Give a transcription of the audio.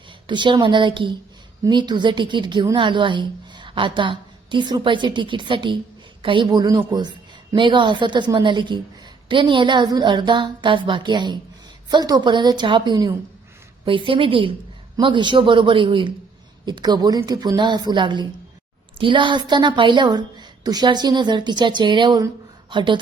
तुषार म्हणाला की, मी तुझं तिकीट घेऊन आलो आहे. आता 30 रुपयाच्या तिकीटसाठी काही बोलू नकोस. मेघा हसतच म्हणाली की, ट्रेन यायला अजून अर्धा तास बाकी आहे. चल, तोपर्यंत चहा पिऊन येऊ. पैसे मी देईल, मग हिशोब बरोबर होईल. इतकं बोलून ती पुन्हा हसू लागली. तिला हसताना पाहिल्यावर तुषारची नजर तिच्या चेहऱ्यावरून हटत.